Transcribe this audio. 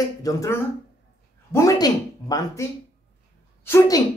ଯନ୍ତ୍ରଣା, ଭୋମିଟିଂ ବାନ୍ତି, ସ୍ୱେଟିଂ।